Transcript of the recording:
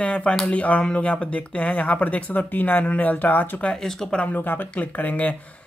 हैं फाइनली, और हम लोग यहाँ पर देखते हैं, यहाँ पर देख सकते हो T900 ultra आ चुका है। इसके ऊपर हम लोग यहाँ पर क्लिक करेंगे।